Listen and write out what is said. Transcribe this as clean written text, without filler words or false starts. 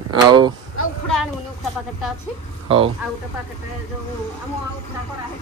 ଆଉ ଉଖୁଡ଼ା ଆଣିବୁନି, ଉଖୁଡ଼ା ପ୍ୟାକେଟଟା ଅଛି। ହଉ। ଆଉ ଗୋଟେ ପ୍ୟାକେଟ ଯୋଉ ଆମ ଉଖୁଡ଼ା।